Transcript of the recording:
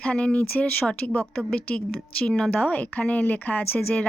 এখানে নিচের সঠিক বক্তব্যে টিক চিহ্ন দাও। এখানে লেখা আছে যে